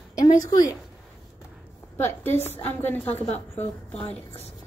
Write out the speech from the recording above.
in my school year. But this, I'm going to talk about robotics.